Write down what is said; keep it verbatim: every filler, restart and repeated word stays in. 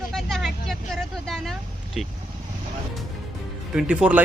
लोकांचा हात चेक करत होता ना. ठीक. Twenty four live.